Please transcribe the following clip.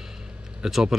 It's open.